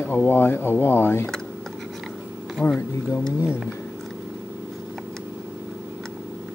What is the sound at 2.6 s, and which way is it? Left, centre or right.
Speech, centre.